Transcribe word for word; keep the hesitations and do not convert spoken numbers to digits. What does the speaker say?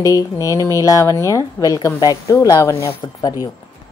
నేను మీ Lavanya. Welcome back to Lavanya food for you.